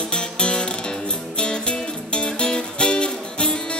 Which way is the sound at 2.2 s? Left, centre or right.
Left.